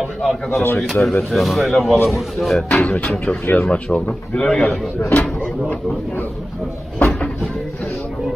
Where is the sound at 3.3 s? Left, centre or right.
Centre.